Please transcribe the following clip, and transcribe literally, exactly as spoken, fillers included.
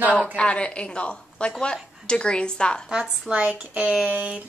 Go okay. At an angle. Like what degree is that? That's like a